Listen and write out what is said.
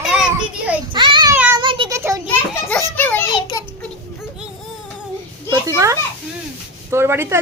দিদি হয়েছে। আমার দিকে। প্রতিমা, তোর বাড়িতে।